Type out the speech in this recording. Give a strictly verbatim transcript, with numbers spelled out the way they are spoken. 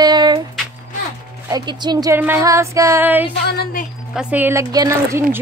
I get ginger in my house, guys. Kasi lagyan ng ginger.